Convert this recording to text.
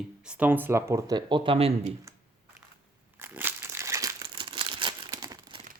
Stones, Laporte, Otamendi.